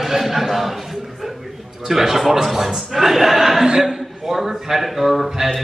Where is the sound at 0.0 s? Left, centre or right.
Centre.